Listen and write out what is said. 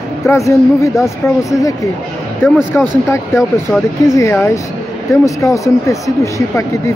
Trazendo novidades para vocês aqui. Temos calça em tactel, pessoal, de R$15. Temos calça no tecido chipa aqui de